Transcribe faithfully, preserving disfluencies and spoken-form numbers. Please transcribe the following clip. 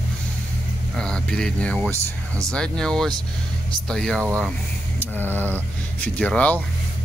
Передняя ось, задняя ось. Стояла э, Федерал.